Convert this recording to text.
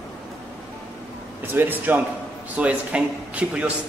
It's really strong, so it can keep your